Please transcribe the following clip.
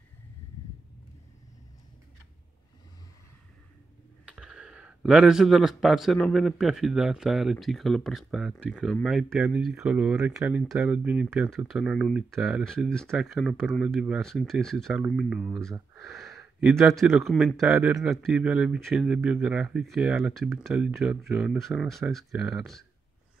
La resa dello spazio non viene più affidata al reticolo prospettico, ma ai piani di colore che all'interno di un impianto tonale unitario si distaccano per una diversa intensità luminosa. I dati documentari relativi alle vicende biografiche e all'attività di Giorgione sono assai scarsi.